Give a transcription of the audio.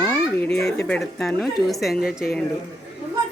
Video అయితే పెడతాను, చూసి ఎంజాయ్ చేయండి.